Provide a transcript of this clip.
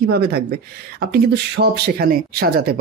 কিভাবে থাকবে, আপনি কিন্তু সব সেখানে সাজাতে।